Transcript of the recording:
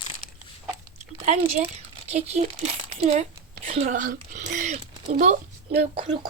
Bence kekin üstüne şunu alalım. Bu böyle kuru.